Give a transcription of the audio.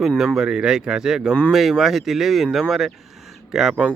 Number એ રાખ્યા છે. ગમે એ માહિતી લેવી ને તમારે કે આ.